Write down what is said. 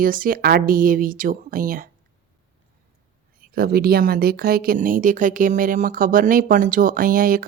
હશે આડી એવી. જો અહીંયા વિડીયામાં દેખાય કે નહીં દેખાય કેમેરામાં ખબર નહીં, પણ જો અહીંયા એક.